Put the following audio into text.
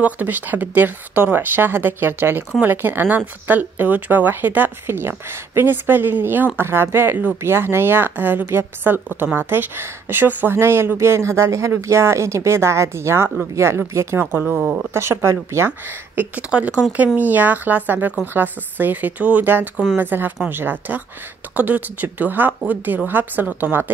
وقت باش تحب دير فطور وعشاء هذاك يرجع لكم، ولكن أنا نفضل وجبة واحدة في اليوم. بالنسبة لليوم الرابع لوبيا، هنايا لوبيا بصل وطماطيش. شوفوا هنايا اللوبيا اللي نهضر عليها لوبيا يعني بيضة عادية، لوبيا كيما نقولوا تاع شربه لوبيا. كي تقعد لكم كمية خلاص عملكم خلاص الصيف et tout، إذا عندكم مازالها في congélateur تقدروا تجبدوها وديروها بصل وطماطيش.